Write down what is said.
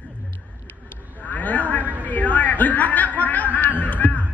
เฮ้ยควักแล้วควักแล้ว